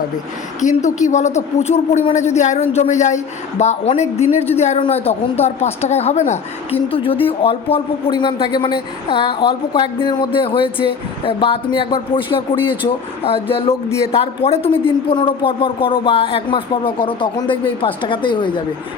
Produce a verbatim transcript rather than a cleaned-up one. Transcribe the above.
হবে। কিন্তু কি বলো তো, প্রচুর পরিমাণে যদি আয়রন জমে যায় বা অনেক দিনের যদি আয়রন হয়, তখন তো আর পাঁচ টাকায় হবে না। কিন্তু যদি অল্প অল্প পরিমাণ থাকে, মানে অল্প কয়েকদিনের মধ্যে হয়েছে বা তুমি একবার পরিষ্কার করিয়েছো লোক দিয়ে, তারপরে তুমি দিন পনেরো পর পর করো বা এক মাস পর পর করো, তখন দেখবে এই পাঁচ টাকাতেই হয়ে যাবে।